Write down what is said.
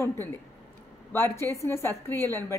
ఉంటుంది. వారు చేసిన సత్క్రియలను బట్టి.